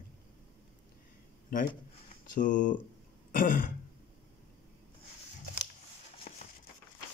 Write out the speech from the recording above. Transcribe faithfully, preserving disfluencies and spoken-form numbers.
Right? So.